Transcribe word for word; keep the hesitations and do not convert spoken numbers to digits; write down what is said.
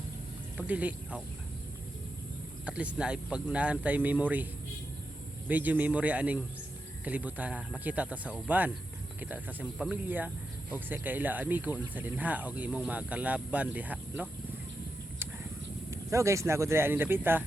Pag dili, oh, at least na ay pag naantay memory, video memory aning kalibutan na makita ta sa uban, makita ka sa imong pamilya og sa kaila amigo unsa dinha og imong mga kalaban diha, no? So guys, naa ko diri aning dapita.